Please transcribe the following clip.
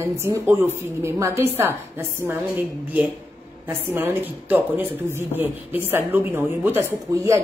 Ndimi oyo ofingi, mais malgré ça, na nsima yango nde bien, na nsima yango nde kitoko nyonso, tout vit bien. Letisa lobi na oyo bota siko koya.